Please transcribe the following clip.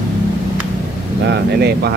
Nah, ini paha.